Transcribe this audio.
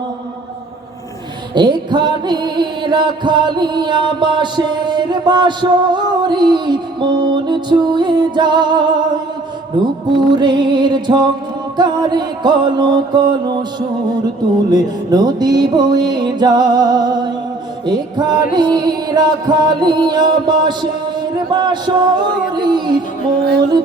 এখানে রাখালিয়া বাঁশের বাঁশরি মন ছুঁয়ে যায়, নুপুরের ঝঙ্কারে কল কল সুর তুলে নদী বয়ে যায়। এখানে রাখালিয়া বাঁশের বাঁশরি মন।